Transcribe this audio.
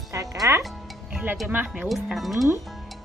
Está acá, es la que más me gusta a mí.